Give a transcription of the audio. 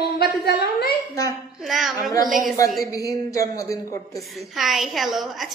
মোমবাতি জ্বালাও নাই? না। না, আমরা ভুলে গেছি। মোমবাতি বিহীন জন্মদিন করতেছি। High, hello. আচ্ছা।